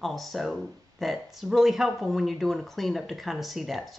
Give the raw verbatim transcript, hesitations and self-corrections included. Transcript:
Also, that's really helpful when you're doing a cleanup to kind of see that. So